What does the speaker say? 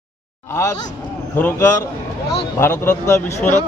आज खरोखर भारतरत्न विश्वरत्न.